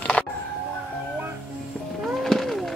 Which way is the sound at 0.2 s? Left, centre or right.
Left.